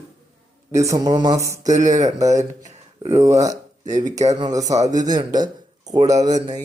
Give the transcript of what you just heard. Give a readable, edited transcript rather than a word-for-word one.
December മാസത്തിൽ 2000 രൂപ ലഭിക്കാനുള്ള സാധ്യതയുണ്ട്. കൂടാതെ തന്നെ.